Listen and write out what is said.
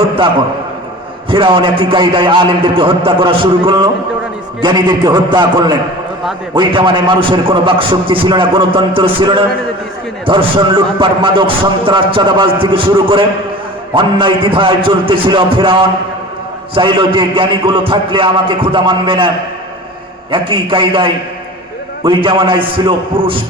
হত্যা কর। ফেরাউন একই কায়দায় আলেমদেরকে হত্যা করা শুরু করলো, জ্ঞানীদেরকে হত্যা করলেন। ওইটা মানে মানুষের কোনো বাকশক্তি ছিল না, গণতন্ত্র ছিল না। ধর্ষণ, লুটপাট, মাদক, সন্ত্রাস, চাঁদাবাজ থেকে শুরু করে অন্যায় দ্বিধায় চলতেছিল। ফেরাউন চাইল যে জ্ঞানীগুলো থাকলে আমাকে খোদা মানবে না। একই কায়দায় ওই জামানায় ছিল পুরুষ।